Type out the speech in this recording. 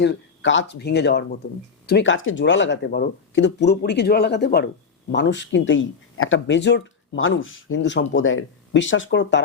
কাঁচ ভেঙে যাওয়ার মতন। তুমি কাঁচকে জোড়া লাগাতে পারো, কিন্তু পুরোপুরি কি জোড়া লাগাতে পারো? মানুষ কিন্তু এই একটা মেজর মানুষ হিন্দু সম্প্রদায়ের, বিশ্বাস করো, তারা।